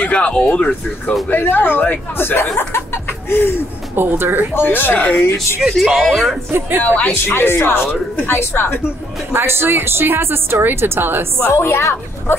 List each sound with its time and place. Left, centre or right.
0.0 s speech: centre; by 3.5 s left
3.9 s a woman's voice: right
4.6 s speech: left
5.6 s speech: centre
5.9 s speech: centre
6.8 s speech: centre
7.2 s speech: left
9.3 s a woman's voice: right
11.4 s speech: left